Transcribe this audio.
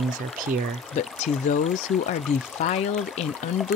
Are pure, but to those who are defiled and unbelieving.